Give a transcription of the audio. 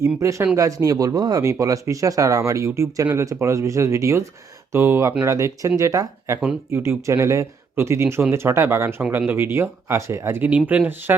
Impression গাছ নিয়ে বলবো। আমি পলাশ বিশ্বাস, আর আমার ইউটিউব চ্যানেল হচ্ছে পলাশ বিশ্বাস ভিডিওস। তো আপনারা দেখছেন যেটা এখন ইউটিউব চ্যানেলে প্রতিদিন সন্ধ্যে 6টায় বাগান সংক্রান্ত ভিডিও আসে। আজকের ইমপ্রেশন।